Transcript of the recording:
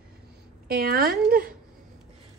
And